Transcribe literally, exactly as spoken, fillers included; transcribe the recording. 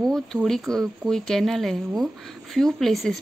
वो थोड़ी कोई कैनल है वो फ्यू प्लेसेस।